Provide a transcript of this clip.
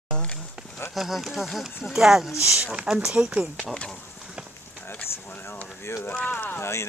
Dad, shh, I'm taping. Uh-oh. That's one hell of a view. Wow. Now you